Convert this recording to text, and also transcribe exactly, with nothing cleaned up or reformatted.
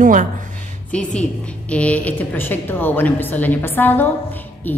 Sí, sí, eh, este proyecto, bueno, empezó el año pasado. Y